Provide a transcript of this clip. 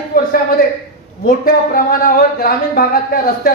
वर्षामध्ये मोठ्या प्रमाणावर ग्रामीण भागातल्या रस्त्या.